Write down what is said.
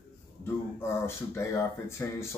Do shoot the AR-15. So.